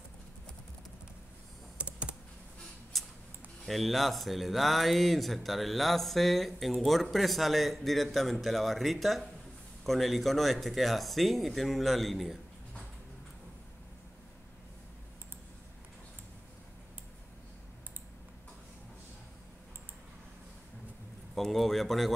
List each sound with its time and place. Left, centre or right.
1.8 s computer keyboard: right
2.9 s a sound: centre
3.6 s speech: centre
21.4 s speech: centre